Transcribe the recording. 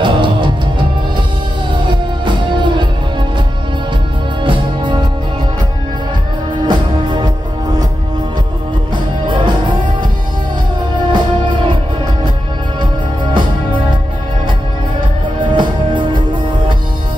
(no speech)